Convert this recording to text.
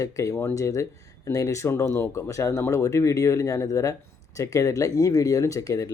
Check ചെയ്യും, on ചെയ്ത് എന്തെങ്കിലും ഇഷ്യൂ ഉണ്ടോ എന്ന് നോക്കും. പക്ഷേ അത് നമ്മൾ ഒരു വീഡിയോയിൽ ഞാനിതുവരെ ചെക്ക് ചെയ്തിട്ടില്ല, ഈ വീഡിയോയിലും ചെക്ക് ചെയ്തിട്ടില്ല.